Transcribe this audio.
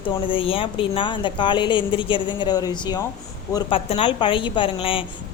தோணுது. ஏன் அப்படின்னா இந்த காலையில் எந்திரிக்கிறதுங்கிற ஒரு விஷயம் ஒரு 10 நாள் பழகி பாருங்களேன்.